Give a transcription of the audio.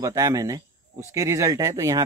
बताया मैंने, उसके रिजल्ट है। तो यहाँ।